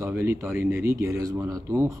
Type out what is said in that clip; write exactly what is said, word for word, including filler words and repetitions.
ավելի տարիների գերեզմանատուն։